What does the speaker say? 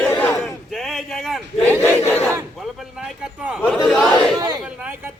జై జగన్, జై జగన్. గొల్లపల్లి నాయకత్వం, గొల్లపల్లి నాయకత్వం.